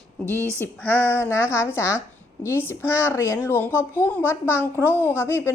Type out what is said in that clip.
25นะคะพี่จ๋า25 เหรียญหลวงพ่อพุ่มวัดบางโคร่ค่ะพี่เป็น